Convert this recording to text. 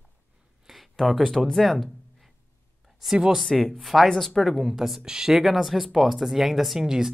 Então é o que eu estou dizendo. Se você faz as perguntas, chega nas respostas e ainda assim diz: